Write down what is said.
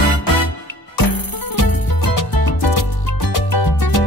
(no speech)